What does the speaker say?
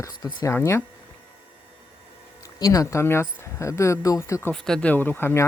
Specjalnie. I natomiast by był tylko wtedy uruchamiany.